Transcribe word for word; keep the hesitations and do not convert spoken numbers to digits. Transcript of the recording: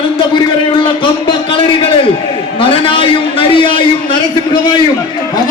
അനന്തപുരി വരെയുള്ള കമ്പക്കളരികളിൽ നരനായും നരിയായും നരസിംഹമായും.